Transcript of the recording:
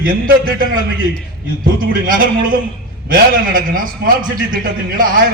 எந்த திட்டங்கள் அன்னைக்கு தூத்துக்குடி நகர் முழுவதும் வேலை நடக்குன்னா ஸ்மார்ட் சிட்டி திட்டத்தின் கீழ 1000.